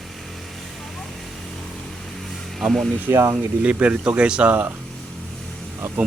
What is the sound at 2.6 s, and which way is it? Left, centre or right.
Speech, centre.